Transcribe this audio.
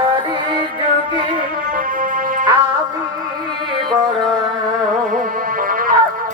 যুগে আমি বড়।